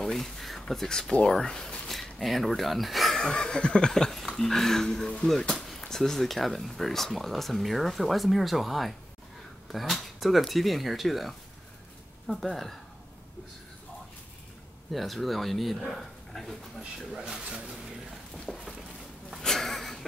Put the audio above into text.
We? Let's explore. And we're done. Look, so this is the cabin. Very small. That's a mirror up there. Why is the mirror so high? What the heck? Still got a TV in here too, though. Not bad. This is all you need. Yeah, it's really all you need. And I can put my shit right outside over here.